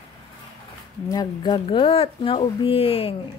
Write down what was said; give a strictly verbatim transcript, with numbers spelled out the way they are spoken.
Naggaget nga ubing.